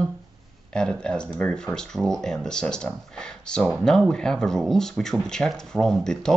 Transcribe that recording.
Added as the very first rule in the system. So now we have rules which will be checked from the top.